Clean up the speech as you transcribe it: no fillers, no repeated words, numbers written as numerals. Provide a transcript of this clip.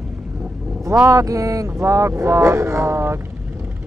Vlogging, vlog, vlog, vlog.